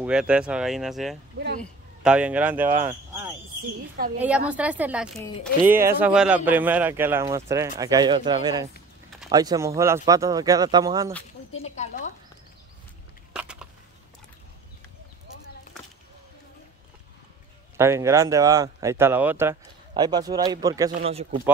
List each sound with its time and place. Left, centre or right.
0.0 s speech: centre
4.2 s speech: centre
11.5 s a woman's voice: left
13.3 s a sound: centre
17.7 s speech: centre